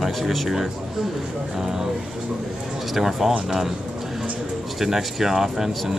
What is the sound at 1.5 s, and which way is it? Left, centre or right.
Speech, centre.